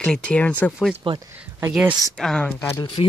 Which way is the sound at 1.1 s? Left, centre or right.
Right.